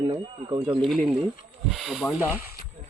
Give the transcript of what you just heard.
ఇంకొంచెం మిగిలింది ఒక బండ.